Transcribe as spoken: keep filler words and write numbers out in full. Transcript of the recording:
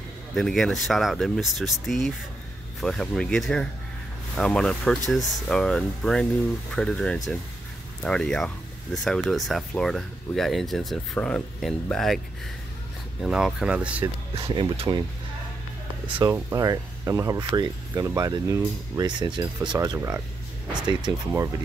Then again, a shout out to Mister Steve for helping me get here. I'm gonna purchase a brand new Predator engine. Alrighty, y'all. This is how we do it in South Florida. We got engines in front and back and all kind of other shit in between. So, all right, I'm a Harbor Freight, gonna buy the new race engine for Sergeant Rock. Stay tuned for more videos.